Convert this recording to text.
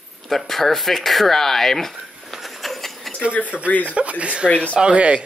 The perfect crime. Let's go get Febreze and spray this. Okay.